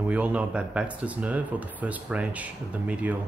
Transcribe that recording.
We all know about Baxter's nerve, or the first branch of the medial